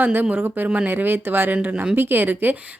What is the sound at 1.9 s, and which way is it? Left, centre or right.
Speech, right.